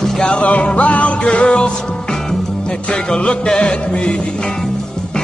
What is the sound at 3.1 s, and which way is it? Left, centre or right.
Music, left.